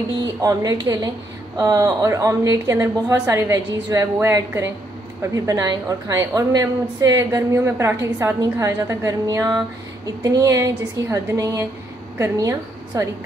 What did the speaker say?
भी ऑमलेट ले लें और ऑमलेट के अंदर बहुत सारे वेजीज़ जो है वो ऐड करें और फिर बनाएं और खाएं। और मैं मुझसे गर्मियों में पराठे के साथ नहीं खाया जाता, गर्मियाँ इतनी हैं जिसकी हद नहीं है, गर्मियाँ सॉरी।